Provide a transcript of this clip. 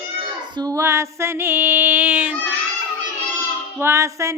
ಸುವಾಸನೆ, ವಾಸನೆ.